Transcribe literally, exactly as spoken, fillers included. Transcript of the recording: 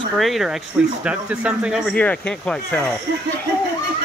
Sprayed or actually stuck to something over here. I can't quite tell.